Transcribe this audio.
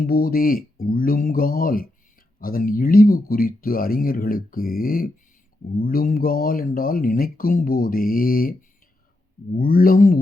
போதே உள்ளுங்கால் அதன் இழிவு குறித்து அறிஞர்களுக்கு உள்ளுங்கால் என்றால் நினைக்கும் போதே உள்ளம்.